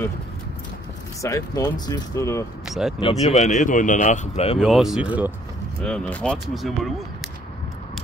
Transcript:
Seitenansicht oder? Seitenansicht. Ja, wir werden eh da in der Nacht bleiben. Ja, sicher. Ja, dann heizen wir sie mal an.